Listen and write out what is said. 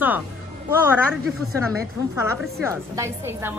Ó, o horário de funcionamento, vamos falar, Preciosa? Das 6 da manhã.